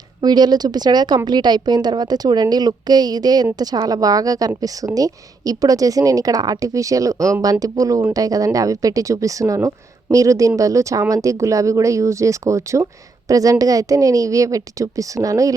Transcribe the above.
వీడియోలో చూపించినట్టుగా కంప్లీట్ అయిపోయిన తర్వాత చూడండి, లుక్ ఇదే ఎంత చాలా బాగా కనిపిస్తుంది. ఇప్పుడు వచ్చేసి నేను ఇక్కడ ఆర్టిఫిషియల్ బంతిపూలు ఉంటాయి కదండి, అవి పెట్టి చూపిస్తున్నాను. మీరు దీని బదులు చామంతి, గులాబీ కూడా యూజ్ చేసుకోవచ్చు. ప్రజెంట్గా అయితే నేను ఇవే పెట్టి చూపిస్తున్నాను. ఇలా.